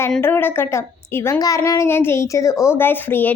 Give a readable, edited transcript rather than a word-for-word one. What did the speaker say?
Centre ഇവിടെ കേട്ടോ. ഇവൻ കാരണമാണ് ഞാൻ ജയിച്ചത്. ഓ ഗൈസ്, ഫ്രീ.